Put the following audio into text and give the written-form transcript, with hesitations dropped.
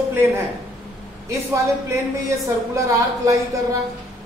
Plane है, इस वाले प्लेन में ये सर्कुलर आर्क लाई कर रहा है।